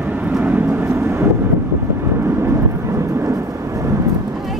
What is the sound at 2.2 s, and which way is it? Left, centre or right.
Vehicle, right.